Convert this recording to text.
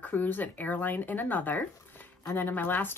Cruise and airline in another. And then in my last